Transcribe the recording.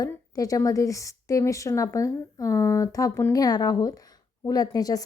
त्याच्यामध्ये ते मिश्रण आपण थापून घेणार आहोत उलटण्याच्या.